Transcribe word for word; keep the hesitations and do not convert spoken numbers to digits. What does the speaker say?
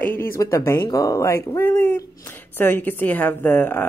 eighties with the bangle? Like, really? So you can see I have the uh,